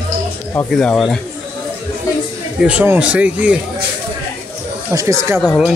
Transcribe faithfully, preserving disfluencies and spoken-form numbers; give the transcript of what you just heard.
Olha que da hora. Eu só não sei que... Acho que esse escada rolante.